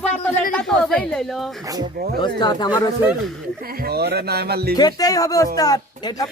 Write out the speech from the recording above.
ওস্তাদ, আমার হয়েছে। ওরে না, আমার খেতেই হবে ওস্তাদ, এটা।